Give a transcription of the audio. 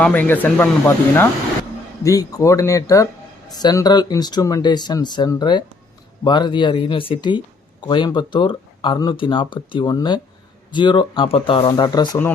Form எங்கே send பண்ணணும்னு பார்த்தீங்கன்னா, the coordinator, Central Instrumentation Centre, Bharathiar University, Coimbatore 641046. அந்த அட்ரஸ் வந்து.